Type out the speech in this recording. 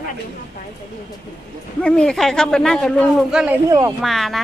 ไม่มีใครเข้าไปนั่งกับลุงลุงก็เลยหิ้วออกมานะ